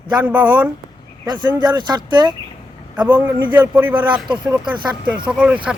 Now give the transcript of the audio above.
যানবাহন প্যাসেঞ্জারের স্বার্থে এবং নিজের পরিবারের আত্মসুরক্ষার স্বার্থে, সকলের স্বার্থে।